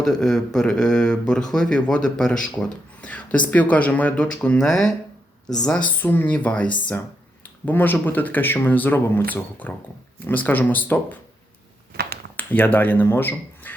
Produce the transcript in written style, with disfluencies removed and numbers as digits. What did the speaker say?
Бурхливі води перешкод. Той спів каже: моя дочко, не засумнівайся. Бо може бути таке, що ми не зробимо цього кроку. Ми скажемо: стоп, я далі не можу.